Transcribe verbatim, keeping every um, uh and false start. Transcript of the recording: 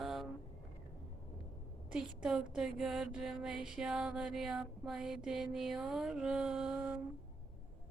TikTok'ta gördüğüm eşyaları yapmayı deniyorum.